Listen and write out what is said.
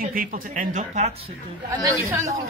People to end up at. And then you turn the